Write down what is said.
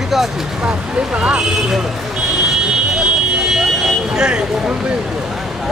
আছে। বাপরে বাপ।